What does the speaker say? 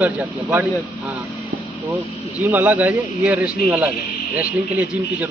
जाती है बॉडी। हाँ, तो जिम अलग है, ये रेसलिंग अलग है। रेसलिंग के लिए जिम की जरूरत।